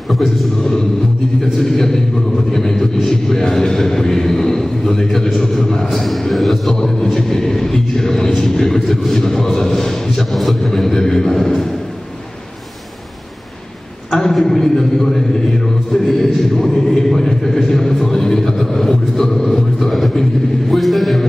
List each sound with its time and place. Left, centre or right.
0.1 s a man's voice: centre
1.6 s a man's voice: centre
5.9 s a man's voice: centre
6.7 s a man's voice: centre
10.3 s a man's voice: centre
10.7 s a man's voice: centre
14.1 s a man's voice: centre